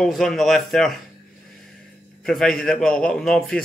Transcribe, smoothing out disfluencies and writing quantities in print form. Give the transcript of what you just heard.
Holes on the left there, provided it with a little knob for you.